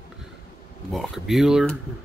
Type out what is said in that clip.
Walker Buehler.